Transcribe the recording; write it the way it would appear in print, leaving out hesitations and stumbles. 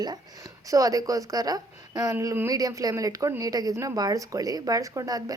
So ಅದಕ್ಕೋಸ್ಕರ medium ಫ್ಲೇಮಲ್ಲಿ ಇಟ್ಕೊಂಡು ನೀಟಾಗಿ ಇದನ್ನ ಬಾಡಿಸ್ಕೊಳ್ಳಿ. ಬಾಡಿಸ್ಕೊಂಡಾದ್ಮೇಲೆ.